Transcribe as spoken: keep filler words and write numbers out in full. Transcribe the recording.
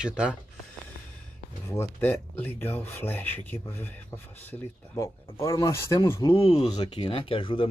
Tá? Eu vou até ligar o flash aqui para facilitar. Bom, agora nós temos luz aqui, né? Que ajuda.